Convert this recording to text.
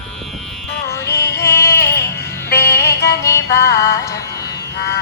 ಗೌರಿಯೇ ಬೇಗನೆ ಬಾರಮ್ಮ.